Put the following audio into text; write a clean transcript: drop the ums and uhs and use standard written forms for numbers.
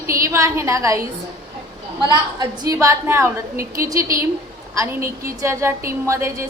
Team आहे ना guys, मला अजिबात नाही आवडत निक्कीची टीम आणि निक्कीच्या ज्या टीममध्ये जे.